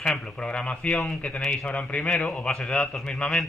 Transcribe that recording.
Ejemplo, programación que tenéis ahora en primero, o bases de datos mismamente.